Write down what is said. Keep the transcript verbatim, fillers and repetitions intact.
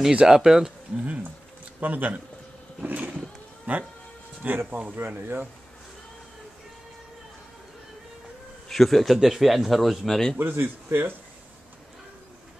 Needs apple. Mm-hmm. Pomegranate. Right? Yeah, the pomegranate, yeah. شوفي قديش في عندها روزماري. What is these? Pears?